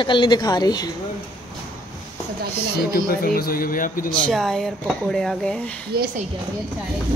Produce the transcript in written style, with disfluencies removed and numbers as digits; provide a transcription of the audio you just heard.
शक्ल नहीं दिखा रही। यूट्यूब पे फेमस हो गई भैया आपकी दुकान। चाय और पकोड़े आ गए हैं। ये सही क्या भैया चाय।